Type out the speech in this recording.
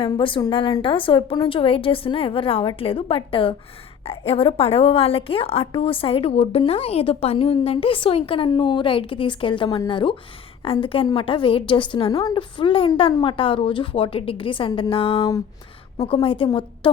Members ఉండాలంట. So ఎప్పటి నుంచో వెయిట్ చేస్తున్నా, ఎవరు రావట్లేదు. బట్ ఎవరో పడవ వాళ్ళకి అటు సైడ్ ఒడ్డున ఏదో పని ఉందంటే, సో ఇంకా నన్ను రైడ్కి తీసుకెళ్తామన్నారు. అందుకే అనమాట వెయిట్ చేస్తున్నాను. అండ్ ఫుల్ ఎండ అనమాట ఆ రోజు, 40 డిగ్రీస్. అండ్ నా ముఖం అయితే మొత్తం.